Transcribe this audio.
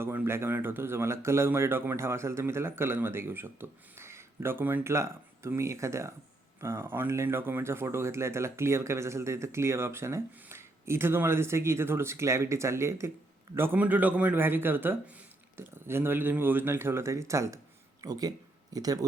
Document black and white होतो. जर मला कलरमध्ये डॉक्युमेंट हवा असेल तर मी त्याला कलरमध्ये घेऊ शकतो. डॉक्युमेंटला तुम्ही एखाद्या ऑनलाईन डॉक्युमेंटचा फोटो घेतला आहे, त्याला क्लिअर करायचं असेल तर इथं क्लिअर ऑप्शन आहे. इथे तुम्हाला दिसतं की इथे थोडीशी क्लॅरिटी चालली आहे. ते document to document vary करतं. जनरली तुम्ही ओरिजिनल ठेवलं तरी चालतं. ओके, इथे.